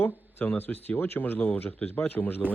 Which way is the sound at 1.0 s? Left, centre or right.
Left.